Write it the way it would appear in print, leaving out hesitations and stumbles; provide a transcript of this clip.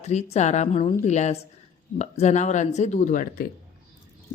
रात्री चारा म्हणून दिल्यास जनावरांचे दूध वाढते.